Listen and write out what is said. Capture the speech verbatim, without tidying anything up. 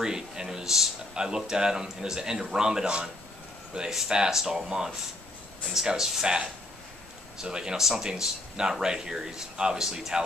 And it was, I looked at him, and it was the end of Ramadan, where they fast all month, and this guy was fat. So like, you know, something's not right here. He's obviously Taliban.